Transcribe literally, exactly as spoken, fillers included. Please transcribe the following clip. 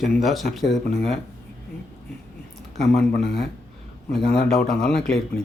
இருந்தால் சப்ஸ்கிரைப் பண்ணுங்கள், கமெண்ட் பண்ணுங்கள். உங்களுக்கு எதாவது டவுட்டாக இருந்தாலும் நான் க்ளியர் பண்ணி.